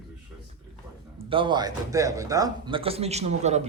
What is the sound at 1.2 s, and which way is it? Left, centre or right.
Speech, centre.